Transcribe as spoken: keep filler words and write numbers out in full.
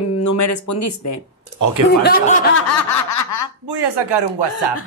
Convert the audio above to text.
No me respondiste. Oh, qué falta. Voy a sacar un WhatsApp.